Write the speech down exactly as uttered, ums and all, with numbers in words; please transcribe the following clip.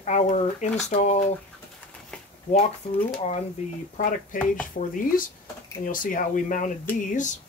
Our install walkthrough on the product page for these, and you'll see how we mounted these.